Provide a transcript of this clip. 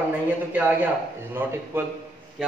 नहीं है तो क्या आ गया, is not equal. क्या?